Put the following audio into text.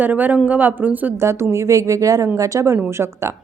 सर्व रंग वापरून सुद्धा तुम्ही वेगवेगळ्या रंगाच्या बनवू शकता.